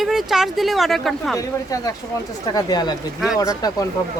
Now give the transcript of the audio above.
Delivery charge দিলে order confirm. Delivery charge 150 টাকা দেওয়া লাগবে, দিয়ে অর্ডারটা কনফার্ম।